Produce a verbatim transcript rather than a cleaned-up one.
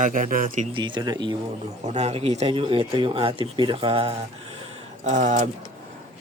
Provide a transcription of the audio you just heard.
Alaga natin dito na ibon, no? Kung nakikita nyo, ito yung ating pinaka uh,